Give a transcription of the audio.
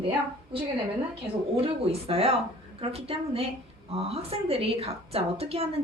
보시게 되면은 계속 오르고 있어요. 그렇기 때문에 학생들이 각자 어떻게 하는지.